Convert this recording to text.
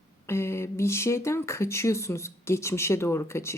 Bir şeyden kaçıyorsunuz. Geçmişe doğru kaçış.